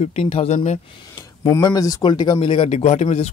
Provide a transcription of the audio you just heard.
15,000 में। मुंबई में जिस क्वालिटी का मिलेगा, गुवाहाटी में जिस।